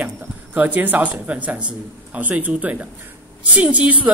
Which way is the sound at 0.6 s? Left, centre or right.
Right.